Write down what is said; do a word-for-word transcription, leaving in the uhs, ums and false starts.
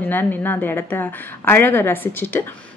நேரம் நின்று அந்த இடத்த அழகை ரசிச்சுட்டு.